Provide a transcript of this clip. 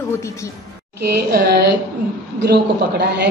होती थी। के गिरोह को पकड़ा है।